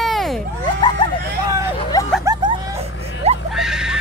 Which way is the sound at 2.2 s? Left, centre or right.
Centre.